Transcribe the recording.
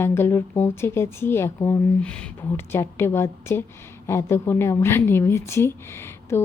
ব্যাঙ্গালোর পৌঁছে গেছি। এখন ভোর 4টে বাজছে, এতক্ষণে আমরা নেমেছি। তো।